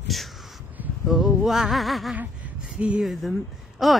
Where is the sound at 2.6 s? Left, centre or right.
Right.